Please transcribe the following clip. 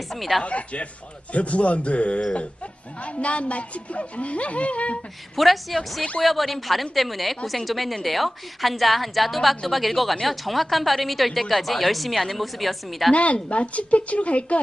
했습니다. 제프가 안 돼. 난 마추픽추. 보라 씨 역시 꼬여버린 발음 때문에 고생 좀 했는데요. 한자 한자 또박또박 읽어가며 정확한 발음이 될 때까지 열심히 하는 모습이었습니다. 난 마추픽추로 갈 거야.